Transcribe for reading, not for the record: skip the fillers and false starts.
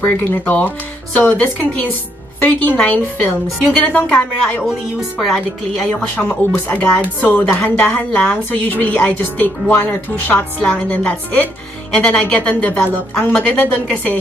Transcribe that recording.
Ganito. So, this contains 39 films. Yung ganitong camera, I only use sporadically. Ayoko siyang maubos agad. So, dahan-dahan lang. So, usually, I just take one or two shots lang and then that's it. And then, I get them developed. Ang maganda doon kasi,